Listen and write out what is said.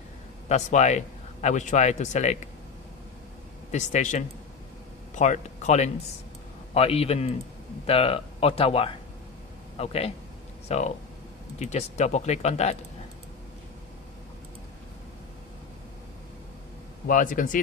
That's why I will try to select this station, Port Collins, or even the Ottawa. Okay, so you just double click on that. Well, as you can see,